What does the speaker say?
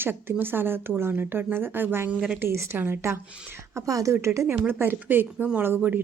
ശക്തി മസാല തൂളാണ് കേട്ടോ ഇടുന്നത്. അത് ഭയങ്കര ടേസ്റ്റാണ് കേട്ടോ. അപ്പോൾ അത് ഇട്ടിട്ട് നമ്മൾ പരിപ്പ് വേവിക്കുമ്പോൾ മുളക് പൊടി.